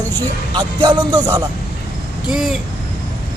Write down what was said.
दिवशी अत्यानंद झाला की.